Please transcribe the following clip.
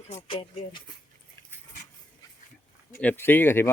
เข้า 8 เดือน FC ก็สิมา